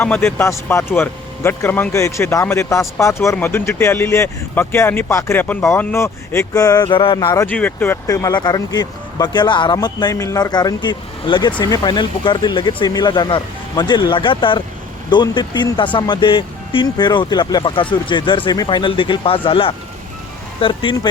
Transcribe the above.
मध्ये तास 5वर, गट क्रमांक 110मध्ये तास 5वर मधून चिठ्ठी आलेली आहे बक्या आणि पाखऱ्या. पण भावांनो, एक जरा नाराजी व्यक्त व्यक्त मला, कारण की बक्याला आरामच नाही मिळणार, कारण की लगेच सेमीफायनल पुकारतील, लगेच सेमीला जाणार. म्हणजे लगातार 2 ते 3 तासामध्ये तीन फेरं होतील आपल्या बकासूरचे. जर सेमीफायनल देखील पास झाला तर तीन.